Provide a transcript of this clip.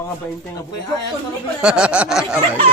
Mga 20 nga buo.